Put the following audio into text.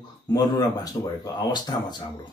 मर्नु र बाँच्नु भएको अवस्थामा छ हाम्रो।